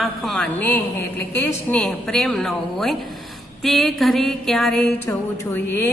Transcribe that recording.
આંખમાં નેહ એટલે કે સ્નેહ, પ્રેમ ન હોય તે ઘરે ક્યારેય જવું જોઈએ.